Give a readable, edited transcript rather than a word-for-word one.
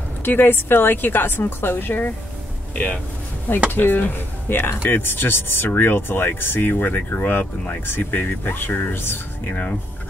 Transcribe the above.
Do you guys feel like you got some closure? Yeah. Like to, yeah. It's just surreal to like see where they grew up and like see baby pictures, you know?